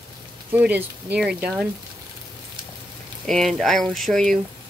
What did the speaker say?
Food is near done, and I will show you.